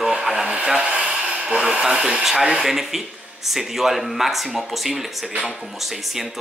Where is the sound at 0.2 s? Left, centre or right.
Centre.